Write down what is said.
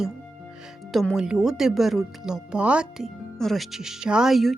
Тому люди беруть лопати, розчищають.